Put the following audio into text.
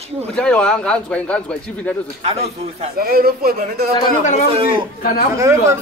Kuti aiwa, anganzwa inganzwa chief ndatozoti. Anozosa. Saka inopuwa panenge Saka kana akubiwa.